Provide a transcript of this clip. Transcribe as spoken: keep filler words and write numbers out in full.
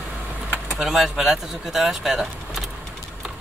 Foram mais baratas do que eu estava à espera.